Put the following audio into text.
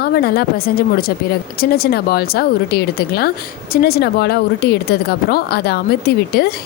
மாவை நல்லா பிசைஞ்சு முடித்த பிறகு சின்ன சின்ன பால்ஸாக உருட்டி எடுத்துக்கலாம். சின்ன சின்ன பாலாக உருட்டி எடுத்ததுக்கப்புறம் அதை அமுத்தி விட்டு.